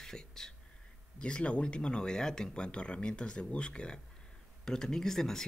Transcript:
Fit. Y es la última novedad en cuanto a herramientas de búsqueda, pero también es demasiado.